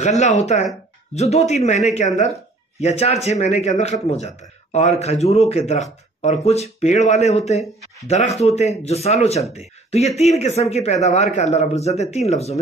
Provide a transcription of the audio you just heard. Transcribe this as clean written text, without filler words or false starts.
गल्ला होता है जो 2-3 महीने के अंदर या 4-6 महीने के अंदर ख़त्म हो जाता है, और खजूरों के दरख्त और कुछ पेड़ वाले होते हैं, दरख्त होते हैं जो सालों चलते हैं। तो ये तीन किस्म की पैदावार का अल्लाह रब्बुल इज़्ज़त ने तीन लफ्ज़ों में।